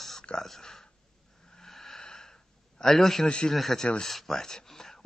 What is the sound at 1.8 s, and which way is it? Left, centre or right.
Wheeze, centre.